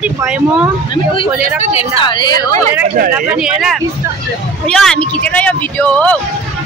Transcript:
भएँ म यो खोलेर खेल्दा पनि होइन। यो हामी खिचेको यो भिडियो हो।